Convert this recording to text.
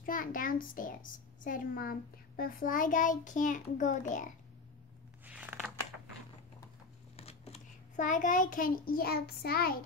Restaurant downstairs, said Mom, but Fly Guy can't go there. Fly Guy can eat outside.